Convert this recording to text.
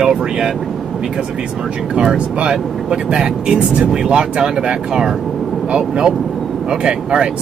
Over yet because of these merging cars, but look at that, instantly locked onto that car. Oh, nope. Okay, all right.